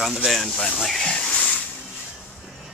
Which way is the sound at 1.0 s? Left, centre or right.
Centre.